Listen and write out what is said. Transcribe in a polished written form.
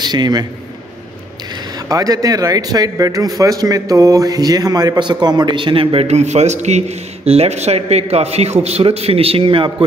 Same है। आ जाते हैं right side bedroom first में, तो ये हमारे पास अकोमोडेशन है बेडरूम फर्स्ट की। लेफ़्ट साइड पे काफ़ी खूबसूरत फिनिशिंग में आपको।